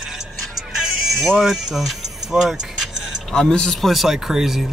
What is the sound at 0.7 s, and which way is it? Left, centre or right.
Music, centre.